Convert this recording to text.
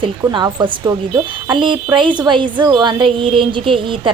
Silk ನಾವು first ಹೋಗಿದ್ದು. ಅಲ್ಲಿ ಪ್ರೈಸ್ ವೈಸು ಅಂದರೆ ಈ ರೇಂಜಿಗೆ ಈ ಥರ.